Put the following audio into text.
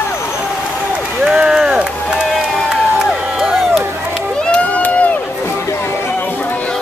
Yeah!